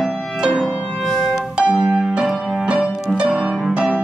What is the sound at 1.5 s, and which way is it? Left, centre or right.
Piano, centre.